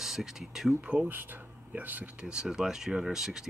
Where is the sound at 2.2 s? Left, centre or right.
Centre.